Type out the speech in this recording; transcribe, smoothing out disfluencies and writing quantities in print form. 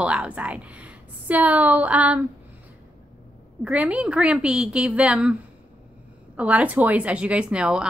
Outside. So, Grammy and Grampy gave them a lot of toys, as you guys know.